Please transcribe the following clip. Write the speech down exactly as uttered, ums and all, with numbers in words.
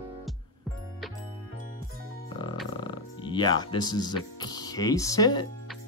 Uh, yeah, this is a case hit.